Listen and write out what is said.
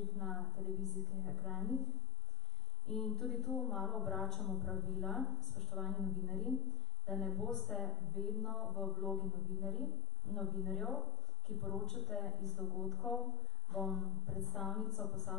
Na televizijskih ekranih. In tudi tu malo obračamo pravila, spoštovani novinarji, da ne boste vedno v vlogi novinarjev, ki poročate iz dogodkov, bom predstavnico.